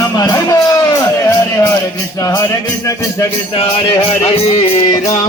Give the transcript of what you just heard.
Hare Hare, Hare Krishna Hare Krishna Krishna Krishna Hare Hare. Hare Rama.